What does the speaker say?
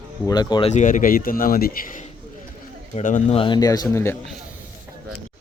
കൂടെ കോളേജുകാർ കയ്യിൽ തന്നാൽ മതി, ഇവിടെ വന്ന് വാങ്ങേണ്ട ആവശ്യമൊന്നുമില്ല.